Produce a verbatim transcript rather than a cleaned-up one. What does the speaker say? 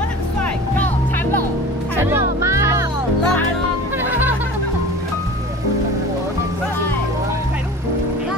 ฉันหล่อมาก ใช่